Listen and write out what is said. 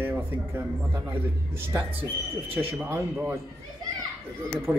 I think I don't know the stats of Chesham at home, but they're probably